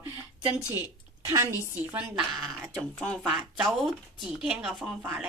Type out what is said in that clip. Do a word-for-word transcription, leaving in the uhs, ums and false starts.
真是看你喜歡哪種方法，走幾天嘅方法咧。